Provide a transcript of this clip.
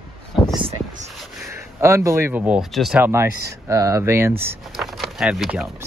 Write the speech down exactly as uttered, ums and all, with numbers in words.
These things. Unbelievable just how nice, uh, vans have become.